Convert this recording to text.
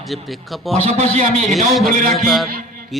যে প্রেক্ষাপট, পাশাপাশি আমি এটাও বলে রাখি, স্বাধীনতার।